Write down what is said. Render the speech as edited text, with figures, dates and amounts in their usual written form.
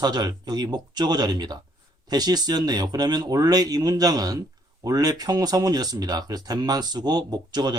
여기 목적어 자리입니다. that이 쓰였네요. 그러면 원래 이 문장은 원래 평서문이었습니다. 그래서 that만 쓰고 목적어.